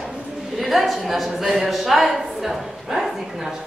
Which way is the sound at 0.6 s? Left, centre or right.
Centre.